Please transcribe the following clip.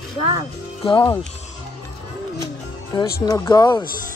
Girls. Girls. There's no girls.